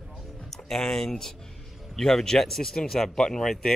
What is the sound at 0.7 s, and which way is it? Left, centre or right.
Speech, centre.